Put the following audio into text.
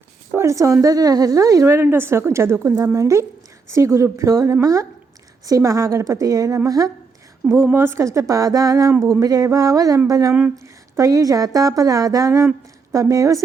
వాళ్ళ సౌందర్యలహరిలో 22వ శ్లోకం చదువుకుందామండి. శ్రీ గురుభ్యో నమః. శ్రీ మహాగణపతయే నమః. భూమోస్కలిత పాదానాం భూమిరేవావలంబనం త్వయి జాతాపరాధానాం త్వమేవ.